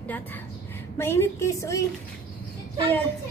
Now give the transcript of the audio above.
That. Mainit, guys, uy. Kaya,